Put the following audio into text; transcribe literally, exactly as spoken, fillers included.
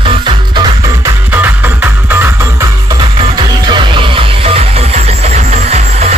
(no speech)